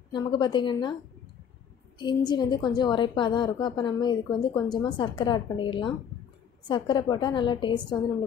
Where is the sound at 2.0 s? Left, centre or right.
Centre.